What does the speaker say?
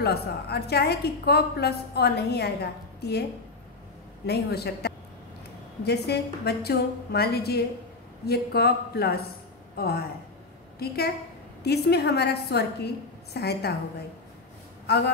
Plus अ, और चाहे कि क प्लस अ नहीं आएगा तो ये नहीं हो सकता। जैसे बच्चों मान लीजिए ये क प्लस अ है, ठीक है, तो इसमें हमारा स्वर की सहायता हो गई। अगर।